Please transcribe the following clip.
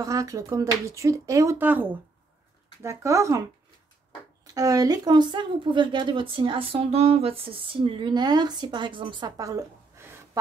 Oracle comme d'habitude et au tarot. D'accord? Les cancers, vous pouvez regarder votre signe ascendant, votre signe lunaire. Si par exemple ça parle